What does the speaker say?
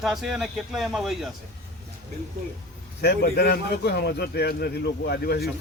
થશે અને કેટલા એમાં વહી જશે. સાહેબ, બધાના અંદર કોઈ સમજવા તૈયાર નથી લોકો આદિવાસી.